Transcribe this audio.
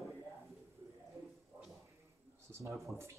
Ist das innerhalb von